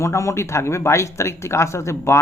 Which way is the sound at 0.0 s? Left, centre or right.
Left.